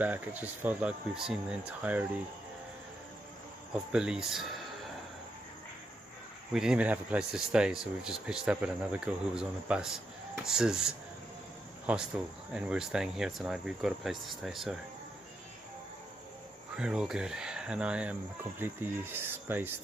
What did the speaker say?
Back, it just felt like we've seen the entirety of Belize. We didn't even have a place to stay, so we've just pitched up at another girl who was on the bus, Sizz hostel, and we're staying here tonight. We've got a place to stay, so we're all good. And I am completely spaced.